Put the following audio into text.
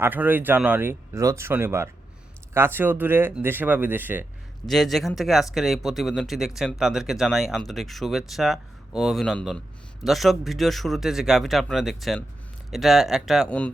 18ই জানুয়ারি, রোজ শনিবার। কাছে ও দূরে, দেশে বা বিদেশে যে যেখান থেকে আজকের এই প্রতিবেদনটি দেখছেন তাদেরকে জানাই আন্তরিক শুভেচ্ছা ও অভিনন্দন। দর্শক, ভিডিওর শুরুতে যে গাভীটা আপনারা দেখছেন এটা একটা